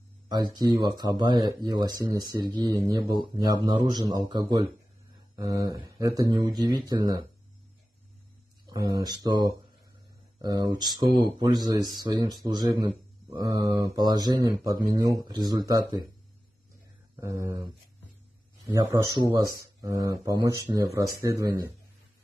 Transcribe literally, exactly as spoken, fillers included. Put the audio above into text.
Алькеева Кабая и Лосеня Сергея не был не обнаружен алкоголь. Это неудивительно, что участковый, пользуясь своим служебным положением, подменил результаты. Я прошу вас помочь мне в расследовании.